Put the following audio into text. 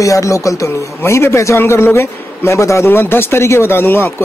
यार लोकल तो नहीं है, वहीं पे पहचान कर लोगे। मैं बता दूंगा, 10 तरीके बता दूंगा आपको।